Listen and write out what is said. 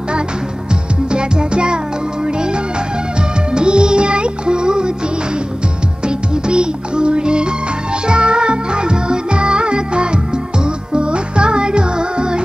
পাখি যা যা যা উড়ে, নিয়ে আয় খুঁজে পৃথিবী ঘুরে, সব ভালো লাগার উপকরণ।